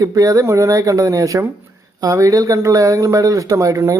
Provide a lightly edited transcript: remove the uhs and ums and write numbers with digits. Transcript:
Skip ചെയ്യാതെ മുഴുവനായി കണ്ടതിന് ശേഷം ആ വീഡിയോയിൽ കണ്ടുള്ള ഏതെങ്കിലും ബേഡുകൾ ഇഷ്ടമായിട്ടുണ്ടെങ്കിൽ.